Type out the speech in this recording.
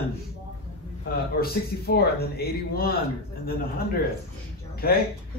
Or 64, and then 81, and then 100, okay?